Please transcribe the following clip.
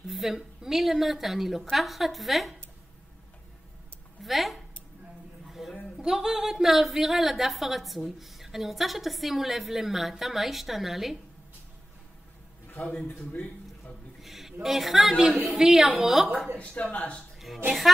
ומלמטה אני לוקחת וגוררת, מעבירה לדף הרצוי. אני רוצה שתשימו לב למטה, מה השתנה לי? אחד עם כתובית, אחד בלי כתובית. אחד עם וי ירוק. השתמשת. אחד.